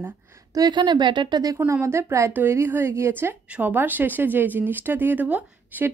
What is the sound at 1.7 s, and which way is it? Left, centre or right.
A woman's voice, right.